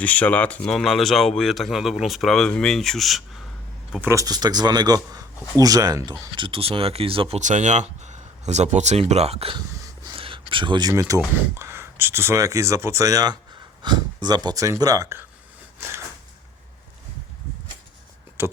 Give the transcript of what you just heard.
Lat, no należałoby je tak na dobrą sprawę wymienić już po prostu z tak zwanego urzędu. Czy tu są jakieś zapocenia? Zapoceń brak. Przechodzimy tu. Czy tu są jakieś zapocenia? Zapoceń brak. To